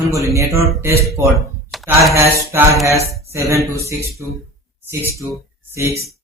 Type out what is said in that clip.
বলি network test code *#*#7262626।